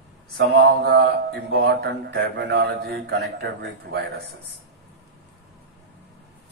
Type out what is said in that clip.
Some of the important terminology connected with viruses.